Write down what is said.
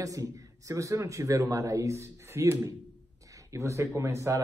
Assim, se você não tiver uma raiz firme e você começar